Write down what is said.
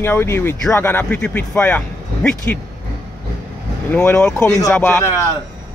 We deal with Dragon a pit pit fire. Wicked. You know when all Cummins are back. General.